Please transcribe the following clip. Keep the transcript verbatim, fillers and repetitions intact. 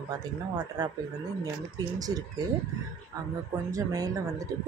பார்த்திங்கன்னா water apple வந்து இங்கே வந்து பிஞ்சு இருக்குது. அங்கே கொஞ்சம் மேலே வந்துட்டு.